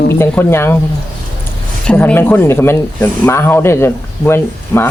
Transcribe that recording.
มีแต่คนย่าง คันแม่นคนนี่ก็แม่นหมาเห่าเด้ บ่แม่นหมา